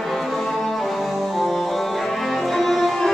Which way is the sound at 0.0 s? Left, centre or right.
Centre.